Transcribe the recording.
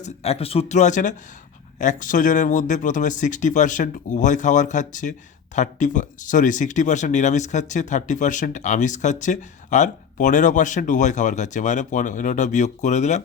একটা সূত্র আছে না, 100 জনের মধ্যে প্রথমে 60% উভয় খাবার খাচ্ছে, 60% নিরামিষ খাচ্ছে, 30% আমিষ খাচ্ছে, আর 15% উভয় খাবার খাচ্ছে, মানে 15টা বিয়োগ করে দিলাম।